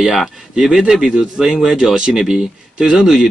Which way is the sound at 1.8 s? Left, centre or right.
Centre.